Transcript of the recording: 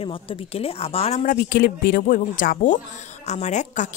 মত্ত বিকেলে আবার আমরা বিকেলে বেরোবো এবং যাব আমার এক কাকি।